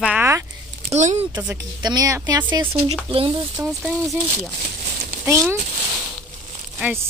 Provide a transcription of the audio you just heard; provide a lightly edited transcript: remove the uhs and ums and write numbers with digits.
Plantas aqui. Também tem a seção de plantas, então os trenzinhos aqui, ó. Tem.